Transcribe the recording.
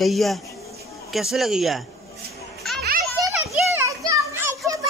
गई है, कैसे लगी है?